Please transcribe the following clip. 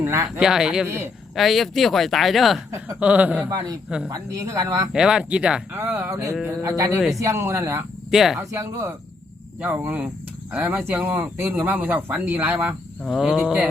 ละ อย่าให้ FC ข่อยตายเด้อ เออ แม่บ้านนี่ฝันดีคือกันวะ แม่บ้านกิจอ่ะ เออ เอาเลขอาจารย์นี่ไปเสี่ยงมื้อนั่นแหละ เตี้ย เอาเสี่ยงด้วย เจ้าอะไรมาเสี่ยง ตื่นขึ้นมามื้อเช้าฝันดีหลายวะ โอ้ เดี๋ยวสิแก้